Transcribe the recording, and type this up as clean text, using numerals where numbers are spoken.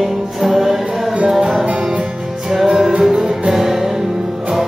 เธอน่ารักเธอรู้เต็ม